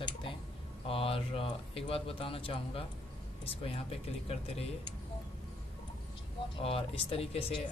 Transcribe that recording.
सकते हैं। और एक बात बताना चाहूँगा, इसको यहाँ पे क्लिक करते रहिए और इस तरीके से।